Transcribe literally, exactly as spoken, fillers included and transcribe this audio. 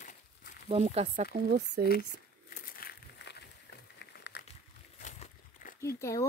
Vamos caçar com vocês.